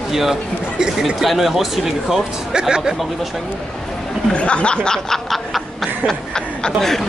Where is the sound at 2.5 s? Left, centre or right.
Right.